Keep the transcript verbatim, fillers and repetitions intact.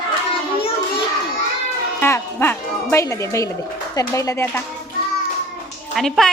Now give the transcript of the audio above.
हा हा, बैला दे, बैला दे. चल, बैला दे आता. आणि पाय.